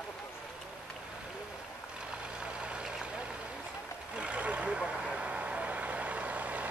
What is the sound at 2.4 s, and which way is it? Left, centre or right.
Vehicle, centre.